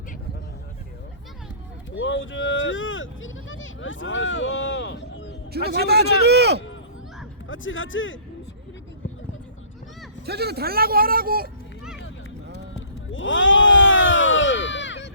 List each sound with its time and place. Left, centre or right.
2.0 s speech: left
5.6 s a man's voice: right
7.4 s speech: left
10.2 s speech: right
13.1 s a sound: left